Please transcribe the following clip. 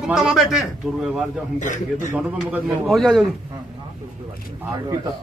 गुप्ता वहाँ बैठे हैं। दुर्व्यवहार जब हम करेंगे तो दोनों पे मुकदमा होगा। आपकी।